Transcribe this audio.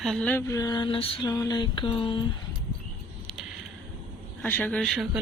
Hello everyone, আসসালামু আলাইকুম। আশা করি সকলে।